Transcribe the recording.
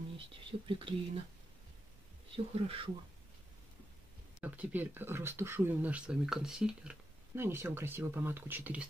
Месте все приклеено. Все хорошо. Так, теперь растушуем наш с вами консилер. Нанесем красивую помадку 400.